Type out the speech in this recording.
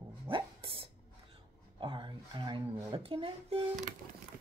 What? I'm looking at this?